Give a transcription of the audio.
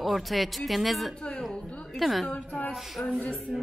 Ortaya çıktı? Yani 3-4 ay oldu. Değil mi? 3-4 ay öncesinde.